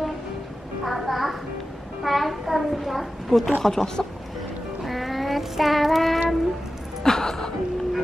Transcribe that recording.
봐봐. 발 뭐 또 가져왔어? 아따람.